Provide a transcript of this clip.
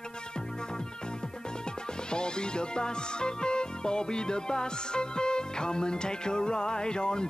Bobby the Bus, Bobby the Bus, come and take a ride on.